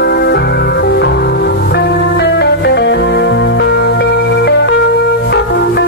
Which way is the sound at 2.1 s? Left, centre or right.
Left.